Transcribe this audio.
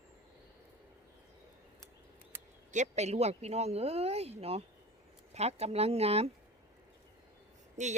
เก็บไปลวกพี่น้องเอ้ยเนาะ ผักกำลังงาม นี่